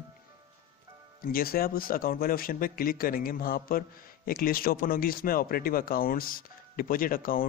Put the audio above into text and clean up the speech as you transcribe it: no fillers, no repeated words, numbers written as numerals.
जैसे आप उस अकाउंट वाले ऑप्शन पर क्लिक करेंगे, वहाँ पर एक लिस्ट ओपन होगी जिसमें operative accounts, deposit account.